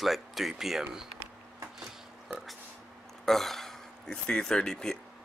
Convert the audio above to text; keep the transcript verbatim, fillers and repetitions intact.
Like three P M Uh, three thirty p.